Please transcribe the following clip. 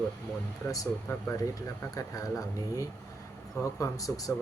วดมนต์ พระสูตร พระปริตร และพระคาถาเหล่านี้ ขอความสุขสวัส